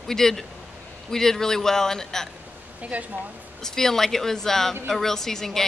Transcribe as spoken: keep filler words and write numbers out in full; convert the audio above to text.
We did, we did really well, and uh, Hey, Coach Mullins. I was feeling like it was um, a real season game.